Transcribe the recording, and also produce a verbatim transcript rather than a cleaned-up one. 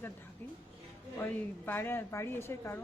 ঢাকি ওই বাইরে বাড়ি এসে কারো।